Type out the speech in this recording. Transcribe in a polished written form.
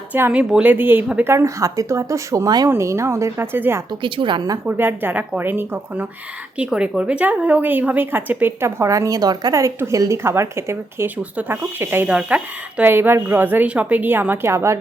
যে আমি বলে দিই এইভাবে, কারণ হাতে তো এত সময়ও নেই না ওদের কাছে যে এত কিছু রান্না করবে, আর যারা করেনি কখনো কী করে করবে। যা হোক এইভাবেই খাচ্ছে, পেটটা ভরা নিয়ে দরকার, আর একটু হেলদি খাবার খেয়ে সুস্থ থাকুক সেটাই দরকার। তো এবার গ্রসারি শপে গিয়ে আমাকে আবার।